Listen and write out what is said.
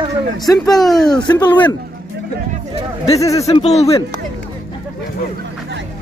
Simple, simple win. This is a simple win.